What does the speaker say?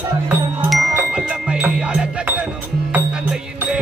வல்லமை அழத்தக்கனும் தந்தையின்.